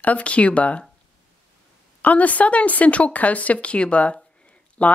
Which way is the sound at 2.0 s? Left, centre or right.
Left.